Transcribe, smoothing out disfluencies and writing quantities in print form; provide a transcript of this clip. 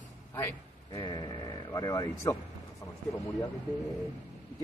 はい。我々一同、笠松競馬盛り上げていけ。